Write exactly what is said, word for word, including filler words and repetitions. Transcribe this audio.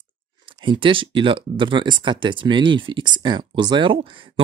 حينتاش الا درنا الإسقاط تاع ثمانين في x un و zéro.